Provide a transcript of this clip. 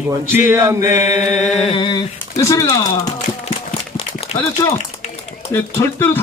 원치 않네. 됐습니다. 아셨죠? 예, 절대로.